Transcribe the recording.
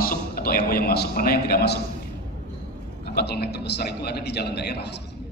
Masuk atau RO yang masuk, mana yang tidak masuk. Nah, bottleneck terbesar itu ada di jalan daerah sebetulnya.